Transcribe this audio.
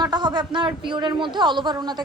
ওড়নাটা হবে আপনার পিওরের মধ্যে, অল ওভার ওড়নাতে।